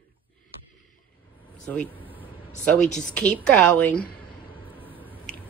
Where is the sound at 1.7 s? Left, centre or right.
Centre.